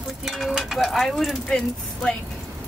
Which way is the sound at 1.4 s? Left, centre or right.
Centre.